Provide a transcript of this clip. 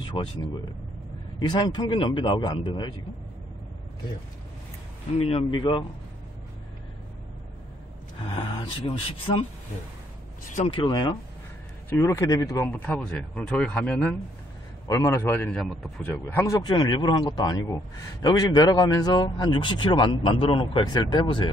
좋아지는 거예요. 이 사장님 평균 연비 나오게 안 되나요 지금? 돼요. 평균 연비가 지금 13? 네. 13km네요. 지금 이렇게 내비두고 한번 타보세요. 그럼 저기 가면은 얼마나 좋아지는지 한번 또 보자고요. 항속주행을 일부러 한 것도 아니고, 여기 지금 내려가면서 한 60km 만들어 놓고 엑셀 떼보세요.